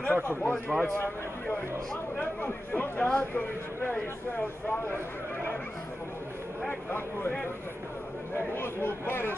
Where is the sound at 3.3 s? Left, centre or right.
Left.